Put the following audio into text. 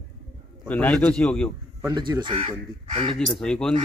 तो नाई दोषी हो गयो। पंडित जी रसोई कोनी दी। पंडित जी रसोई कोनी।